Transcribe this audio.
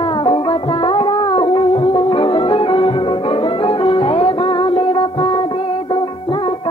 हुआ तारा हूँ। पैगाम वफा दे दो ना।